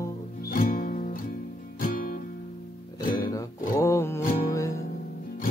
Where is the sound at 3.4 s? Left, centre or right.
Centre.